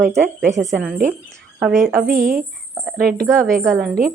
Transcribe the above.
అయితే వేసేసానండి. అవి రెడ్గా వేగాలండి.